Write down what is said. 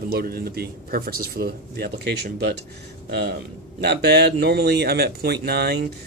Loaded into the preferences for the application, but not bad. Normally I'm at 0.9.